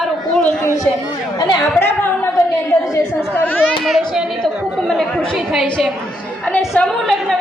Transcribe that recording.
મારું કુળ ઊંચું છે. અને આપણા ભાવનગરની અંદર જે સંસ્કાર જોવા મળે છે એની તો ખૂબ મને ખુશી થાય છે. અને સમૂહ લગ્ન.